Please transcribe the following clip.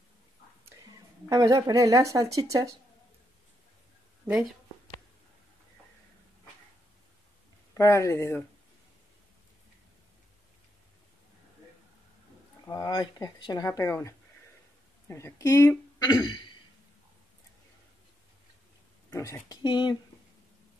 Vamos a poner las salchichas. ¿Veis? Por alrededor. Ay, espera, que se nos ha pegado una. Vamos aquí. Vamos aquí.